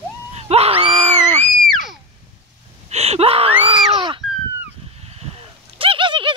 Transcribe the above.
Wah! Wah!